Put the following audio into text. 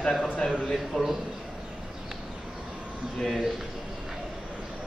এটা কথাই উল্লেখ কৰোঁ যে।